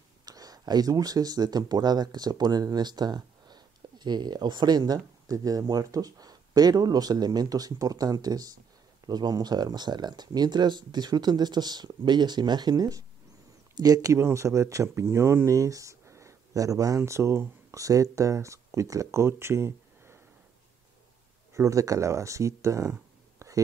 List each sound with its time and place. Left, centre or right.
0.2 s speech: right
21.5 s speech: right
23.4 s whispering: right